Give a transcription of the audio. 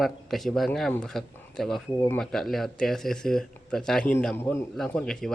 มักก็สิว่างามครับ แต่ว่าผู้บ่มักก็แล้วแต่ซื่อๆ ภาษาหินดำ คนลางคนก็สิว่